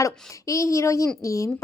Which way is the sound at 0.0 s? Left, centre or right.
Left.